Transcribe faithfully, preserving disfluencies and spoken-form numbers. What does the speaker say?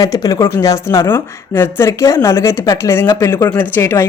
అయితే పెళ్లి కొడుకుని చేస్తున్నారు. వచ్చరికి నలుగైతే పెట్టలేదు, ఇంకా పెళ్లి కొడుకుని అయితే చేయటం.